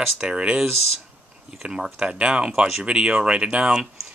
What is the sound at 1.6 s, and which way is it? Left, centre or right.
Speech, centre.